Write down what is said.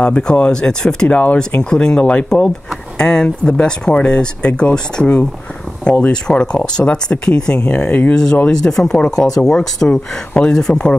Because it's $50 including the light bulb, and the best part is it goes through all these protocols. So that's the key thing here. It uses all these different protocols. It works through all these different protocols.